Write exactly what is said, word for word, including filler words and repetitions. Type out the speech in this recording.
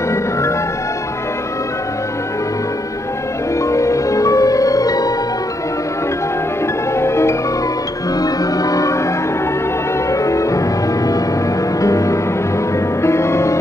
(no speech)